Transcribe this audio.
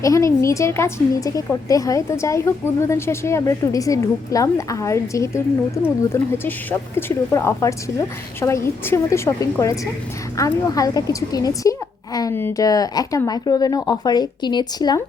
এখানে নিজের কাজ নিজেকে করতে হয়। তো যাই হোক, উদ্বোধন শেষে আমরা টুডিসে ঢুকলাম। আর যেহেতু নতুন উদ্বোধন হয়েছে, সব কিছুর উপর অফার ছিল, সবাই ইচ্ছে মতো শপিং করেছে। আমিও হালকা কিছু কিনেছি অ্যান্ড একটা মাইক্রোওভেনও অফারে কিনেছিলাম।